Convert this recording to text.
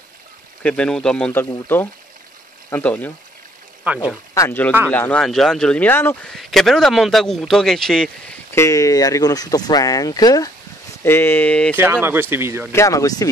Che è venuto a Montaguto. Antonio? Angelo. Oh, Angelo di Milano, Angelo di Milano, che è venuto a Montaguto, che ha riconosciuto Frank. E che ama questi video. Che ama questi video.